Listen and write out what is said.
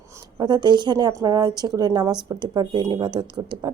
অর্থাৎ এইখানে আপনারা ইচ্ছে করলে নামাজ পড়তে পারবেন, ইবাদত করতে পারবেন।